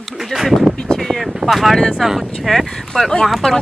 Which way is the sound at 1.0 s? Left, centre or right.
Centre.